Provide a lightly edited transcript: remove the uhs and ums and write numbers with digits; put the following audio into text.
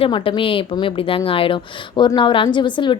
மட்டுமே எப்போவுமே இப்படி தாங்க ஆகிடும். நான் ஒரு 5 விசில் விட்டு.